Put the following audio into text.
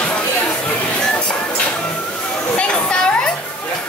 Thanks, Sarah.